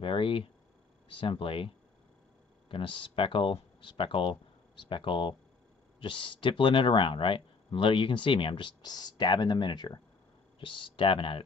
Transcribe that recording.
Very simply, going to speckle, speckle, speckle, just stippling it around, right? You can see me, I'm just stabbing the miniature. Just stabbing at it.